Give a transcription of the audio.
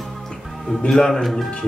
밀란을 일으킨.